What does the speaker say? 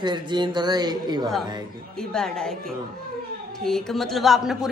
फिर जींद रहे, इब आड़ै आगे। इब आड़ै आगे। हाँ। ठीक, मतलब आपने पूरी।